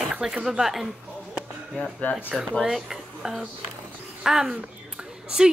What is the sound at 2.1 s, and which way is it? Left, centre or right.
Speech, left.